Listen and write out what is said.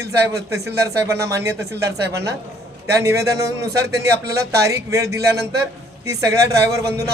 साहेब, तहसीलदार साहेबांना, मान्य तहसीलदार साहेबांना त्या निवेदनानुसार त्यांनी आपल्याला तारीख वेळ दिल्यानंतर ती सगळ्या ड्रायव्हर बंधूंना.